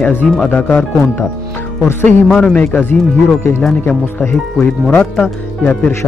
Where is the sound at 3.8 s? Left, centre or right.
Centre.